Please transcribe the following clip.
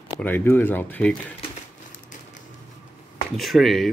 What I do is I'll take the tray.